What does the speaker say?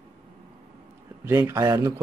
Renk ayarını.